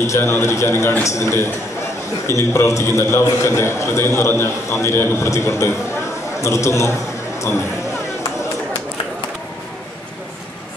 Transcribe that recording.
ആദരിക്കാനും കാണിച്ചതിന്റെ പിന്നിൽ പ്രവർത്തിക്കുന്ന എല്ലാവർക്കും എന്റെ ഹൃദയം നിറഞ്ഞ നന്ദി രേഖപ്പെടുത്തിക്കൊണ്ട് നിർത്തുന്നു. നന്ദി.